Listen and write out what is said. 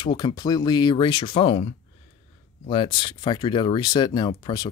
Will completely erase your phone. Let's factory data reset. Now press